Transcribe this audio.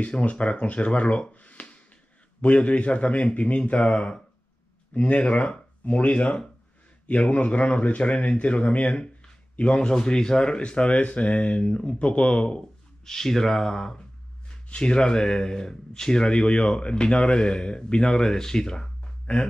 Utilicemos para conservarlo. Voy a utilizar también pimienta negra molida y algunos granos le echaré en entero también. Y vamos a utilizar esta vez en un poco sidra digo yo, vinagre de sidra, ¿eh?